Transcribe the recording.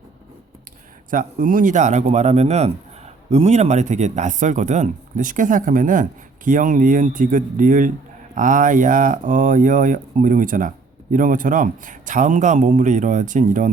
자, 음운이다 라고 말하면은 음운이란 말이 되게 낯설거든. 근데 쉽게 생각하면은 기역, 니은, 디귿, 리을, 아, 야, 어, 여, 여, 뭐 이런 거 있잖아. 이런 것처럼 자음과 모음으로 이루어진 이런.